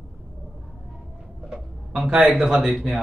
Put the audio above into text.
पंखा एक दफ़ा देख लें आप।